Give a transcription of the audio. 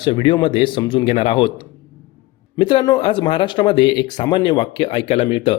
व्हिडिओमध्ये समजून घेणार आहोत. मित्रांनो, आज महाराष्ट्रामध्ये एक सामान्य वाक्य ऐकायला मिळतं.